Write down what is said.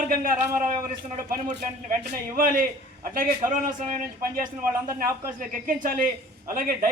మార్గంగా రామారావు వ్యవహరిస్తున్నాడు. పనిముట్లు వెంటనే ఇవ్వాలి. అట్లాగే కరోనా సమయం నుంచి పనిచేస్తున్న వాళ్ళందరినీ ఆప్కాస్లోకి ఎక్కించాలి. అలాగే.